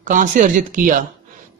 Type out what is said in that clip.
कहाँ से अर्जित किया?